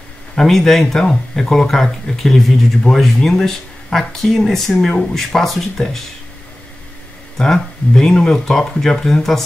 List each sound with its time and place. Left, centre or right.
0.4 s a man's voice: centre
7.3 s speech: centre